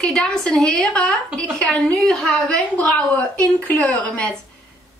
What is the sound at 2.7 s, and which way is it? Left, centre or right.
Speech, centre.